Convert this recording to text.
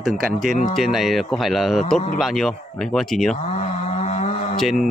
Từng cành trên trên này có phải là tốt biết bao nhiêu không? Đấy, các anh chị nhìn không? Trên.